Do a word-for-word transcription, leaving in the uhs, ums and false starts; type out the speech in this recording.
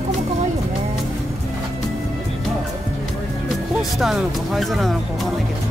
こも可愛いよね。コースターなのか灰皿なのかわかんないけど。